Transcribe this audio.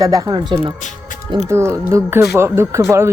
দেখানোর জন্য, কিন্তু দুঃখের বড়।